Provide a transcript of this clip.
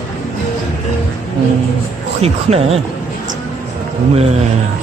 크긴 크네. 오메.